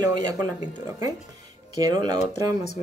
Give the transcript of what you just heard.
Luego ya con la pintura, ¿ok? Quiero la otra más o menos.